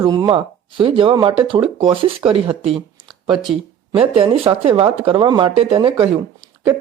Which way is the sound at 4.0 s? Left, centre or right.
Right.